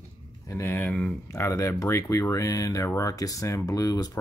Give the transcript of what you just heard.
And then out of that break we were in, that Rocket Send Blue is